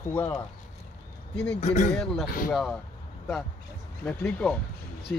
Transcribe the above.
Jugada. Tienen que leer la jugada. ¿Está? ¿Me explico? Si